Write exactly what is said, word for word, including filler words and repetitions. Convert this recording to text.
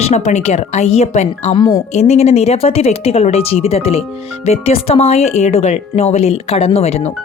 കൃഷ്ണപ്പണിക്കർ, അയ്യപ്പൻ, അമ്മു എന്നിങ്ങനെ നിരവധി വ്യക്തികളുടെ ജീവിതത്തിലെ വ്യത്യസ്തമായ ഏടുകൾ നോവലിൽ കടന്നുവരുന്നു.